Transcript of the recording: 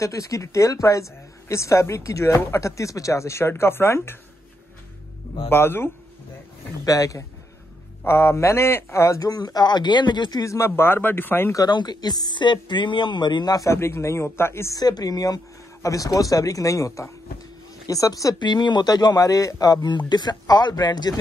तो इसकी retail price इस फैब्रिक की जो है वो 3850 है। शर्ट का फ्रंट, बाजू, बैक है। मैंने जो अगेन जो चीज़ मैं बार बार डिफाइन कर रहा हूँ कि इससे premium Marina fabric नहीं होता, इससे premium viscose fabric नहीं होता। ये सबसे प्रीमियम होता है जो हमारे different all brand जितने।